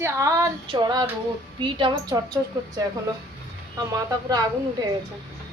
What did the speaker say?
আর চড়া রোদ, পিঠ আমার চটচট করছে এখনো, আর মাথা পুরো আগুন উঠে গেছে।